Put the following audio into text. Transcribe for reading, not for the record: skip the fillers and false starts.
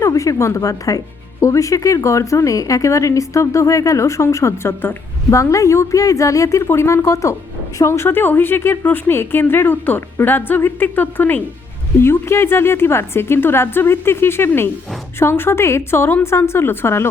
অভিষেক বন্দ্যোপাধ্যায়। অভিষেকের গর্জনে একেবারে নিস্তব্ধ হয়ে গেল সংসদ চত্বর। বাংলায় ইউপিআই জালিয়াতির পরিমাণ কত? সংসদে অভিষেকের প্রশ্নে কেন্দ্রের উত্তর, রাজ্যভিত্তিক তথ্য নেই। ইউপিআই জালিয়াতি বাড়ছে, কিন্তু রাজ্যভিত্তিক হিসেব নেই। সংসদে চরম চাঞ্চল্য ছড়ালো।